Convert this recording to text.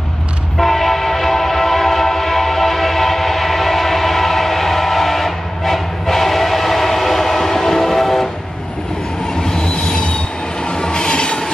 (no speech)